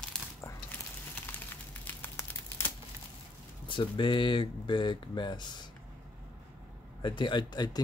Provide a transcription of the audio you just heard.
It's a big, big mess. I think.